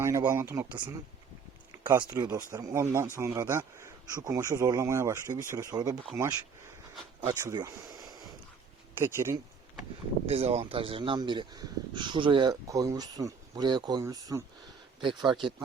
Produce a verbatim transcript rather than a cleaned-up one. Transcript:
Ayna bağlantı noktasını kastırıyor dostlarım. Ondan sonra da şu kumaşı zorlamaya başlıyor. Bir süre sonra da bu kumaş açılıyor. Tekerin dezavantajlarından biri. Şuraya koymuşsun, buraya koymuşsun, pek fark etmez.